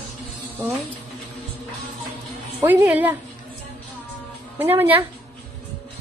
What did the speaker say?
Oh. Uy, ini alla. Manya, manya.